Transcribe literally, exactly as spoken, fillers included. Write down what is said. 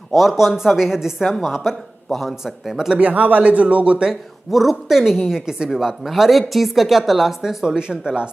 और कौन सा वे है जिससे हम वहां पर पहुंच सकते हैं। मतलब यहाँ वाले जो लोग होते हैं वो रुकते नहीं हैं किसी भी बात में, हर एक चीज का क्या तलाशते हैं, सॉल्यूशन तलाशते।